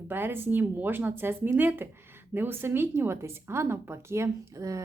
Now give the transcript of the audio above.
В березні можна це змінити, не усамітнюватись, а навпаки.